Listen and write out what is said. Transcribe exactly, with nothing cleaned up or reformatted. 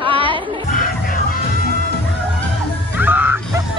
Hej.